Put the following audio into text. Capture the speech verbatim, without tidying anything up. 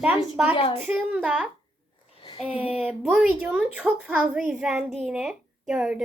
Ben baktığımda e, bu videonun çok fazla izlendiğini gördüm.